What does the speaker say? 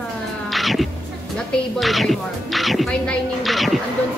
The Table by Mark. Fine dining doon. Andun.